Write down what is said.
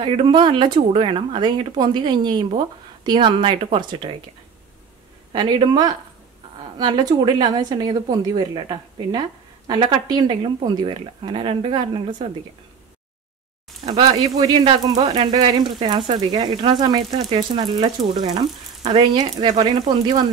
ഇടുമ്പോൾ നല്ല ചൂട് വേണം. അത് കഴിഞ്ഞിട്ട് പൊന്തി കഴിഞ്ഞ് കഴിയുമ്പോൾ തീ നന്നായിട്ട് കുറച്ചിട്ട് വയ്ക്കുക. കാരണം ഇടുമ്പോൾ നല്ല ചൂടില്ലാന്ന് വെച്ചിട്ടുണ്ടെങ്കിൽ ഇത് പൊന്തി വരില്ല കേട്ടോ. പിന്നെ നല്ല കട്ടിയുണ്ടെങ്കിലും പൊന്തി വരില്ല. അങ്ങനെ രണ്ട് കാരണങ്ങൾ ശ്രദ്ധിക്കുക. അപ്പോൾ ഈ പൂരി ഉണ്ടാക്കുമ്പോൾ രണ്ട് കാര്യം പ്രത്യേകം ശ്രദ്ധിക്കുക. ഇടുന്ന സമയത്ത് അത്യാവശ്യം നല്ല ചൂട് വേണം. അത് കഴിഞ്ഞ് ഇതേപോലെ ഇങ്ങനെ പൊന്തി വന്ന്